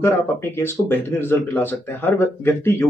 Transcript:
आप अपने केस को बेहतरीन रिजल्ट ला सकते हैं। हर व्यक्ति।